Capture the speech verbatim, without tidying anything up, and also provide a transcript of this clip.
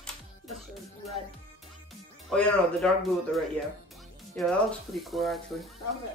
That's red. Oh yeah, no, no, the dark blue with the red, yeah. Yeah, that looks pretty cool actually. Okay.